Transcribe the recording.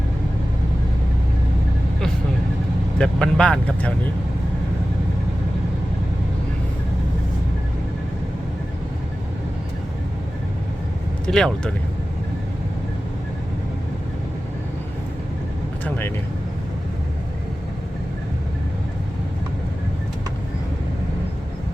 อื้อหือ แบบบ้านๆครับแถวนี้ ที่เลี้ยวเหรอตัวนี้ ทางไหนเนี่ย